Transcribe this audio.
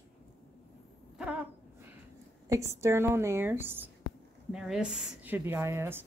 Ta-da! External nares. Naris should be IS.